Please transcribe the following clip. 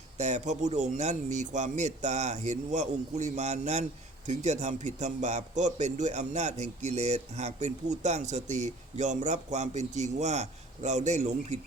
แต่พระพุทธองค์นั้นมีความเมตตาเห็นว่าองคุลิมาลนั้นถึงจะทำผิดทำบาปก็เป็นด้วยอำนาจแห่งกิเลสหากเป็นผู้ตั้งสติยอมรับความเป็นจริงว่าเราได้หลงผิด